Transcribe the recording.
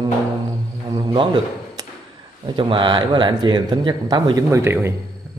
Không đoán được. Nói chung mà với lại anh chị tính chắc cũng 80-90 triệu thì.